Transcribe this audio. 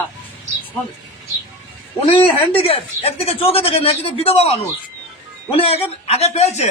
উনি হ্যান্ডিক্যাপ, একদিকে চোখে দেখেন, একদিকে বিধবা মানুষ। উনি আগে আগে পেয়েছে।